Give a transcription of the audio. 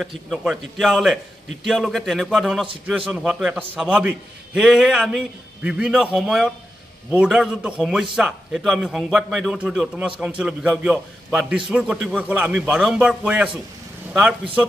ঠিক নকৰে, তেতিয়ালৈকে তেনেকুৱা ধৰণৰ চিটুৱেশ্যন হোৱাটো এটা স্বাভাৱিক। সেয়েহে আমি বিভিন্ন সময়ত বৰ্ডাৰ যোনটো সমস্যা, সেইটো আমি সংবাদ মাধ্যমৰ থ্ৰুদি অট'নমাছ কাউন্সিলৰ বিভাগীয় বা দিছপুৰ কৰ্তৃপক্ষসকলক আমি বাৰম্বাৰ কৈ আছোঁ। তাৰ পিছত।